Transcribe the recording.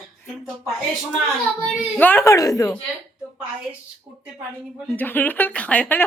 তো পায়েস শোনা গড় করবে তো। তো পায়েস করতে পারিনি বলে জল খায়।